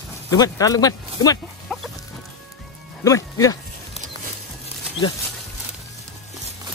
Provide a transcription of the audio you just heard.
Lưng mất, ra lưng mất, lưng mất. Lưng mất, đi ra. Đi ra.